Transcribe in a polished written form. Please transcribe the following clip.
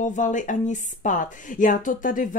Ani spát. Já to tady